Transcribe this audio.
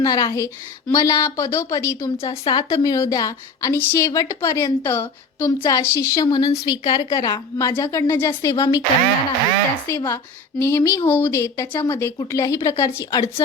आहे. मला पदोपदी तुमचा साथ मिळू द्या आणि शेवटपर्यंत तुमचा शिष्य म्हणून स्वीकार करा. माझ्याकडनं ज्या सेवा मी करणार आहे त्या सेवा नेहमी होऊ दे, त्याच्यामध्ये कुठल्याही प्रकारची अडचण.